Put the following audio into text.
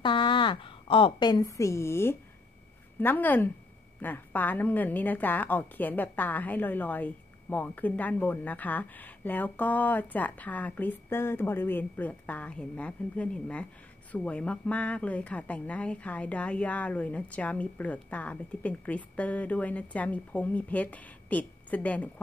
ตาออกเป็นสีน้ำเงินนะฟ้าน้ำเงินนี่นะจ๊ะ ออกเขียนแบบตาให้ลอยๆ มองขึ้นด้านบนนะคะ แล้วก็จะทา glitter บริเวณเปลือกตาเห็นไหมเพื่อนๆเห็นไหมสวยมากๆเลยค่ะ แต่งหน้าคล้ายๆได้ย่าเลยนะจ๊ะ มีเปลือกตาแบบที่เป็น glitter ด้วยนะจ๊ะ มีพงมีเพชรติดแสดงถึง